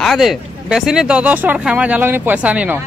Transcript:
ଆଦେ, ବେଶୀ ନି, 10-10 ଟଙ୍କାର ଖାଇମା, ଜାନଲ କି ନି, ପଇସା ନି ନ।